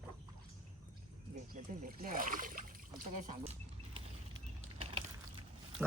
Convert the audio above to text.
भेटले तर भेटले, आता काय सांगू.